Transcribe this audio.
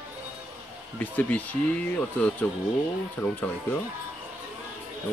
미쓰비시 어쩌고저쩌고 자동차가 있고요.